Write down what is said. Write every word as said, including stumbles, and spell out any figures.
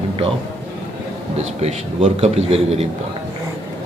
Of this patient. Workup is very, very important.